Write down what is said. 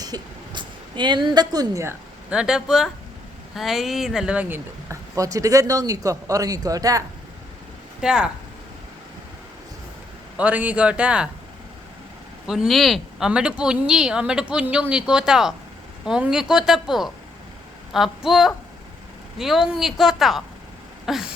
എന്താ കുഞ്ഞാ നോട്ടപ്പ? ഹൈ, നല്ല ഭംഗിയുണ്ട്. പൊച്ചിട്ട് കിടന്ന് ഉറങ്ങിക്കോ, ഉറങ്ങിക്കോട്ടാ ട്ടാ, ഉറങ്ങിക്കോട്ടാ. പൊന്നി, അമ്മയുടെ പൊന്നി, അമ്മയുടെ പൊഞ്ഞുങ്ങിക്കോത്താ, ഒങ്ങിക്കോത്തപ്പോ അപ്പോ നീ ഒങ്ങിക്കോത്താ.